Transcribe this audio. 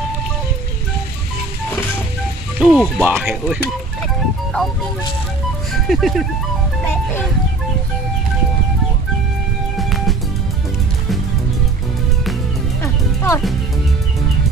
Bahe euy.